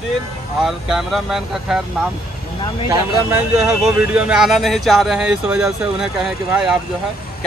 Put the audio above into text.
और कैमरामैन का खैर नाम, कैमरामैन जो है वो वीडियो में आना नहीं चाह रहे हैं, इस वजह से उन्हें कहें कि भाई आप जो है।